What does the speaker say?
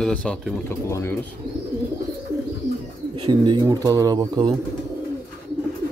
De sahte yumurta kullanıyoruz. Şimdi yumurtalara bakalım.